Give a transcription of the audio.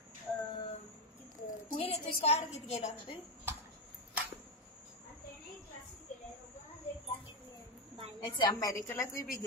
खंय रे तुवें कार कितें गेलो रे? अमेरिकलाकूय बी.